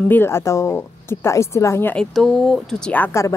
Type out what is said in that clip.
Ambil atau kita istilahnya itu cuci akar.